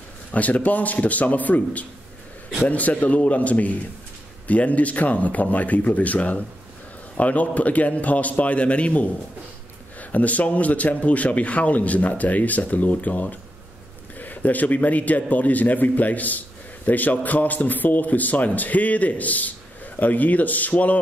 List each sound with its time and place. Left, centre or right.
0.3 s a man's voice: left